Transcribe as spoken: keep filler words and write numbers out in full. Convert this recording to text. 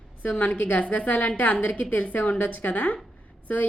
So మనకి గసగసాలు అంటే అందరికీ తెలిసే ఉండొచ్చు కదా. సో.